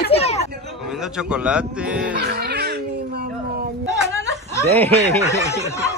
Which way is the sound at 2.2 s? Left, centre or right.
Right.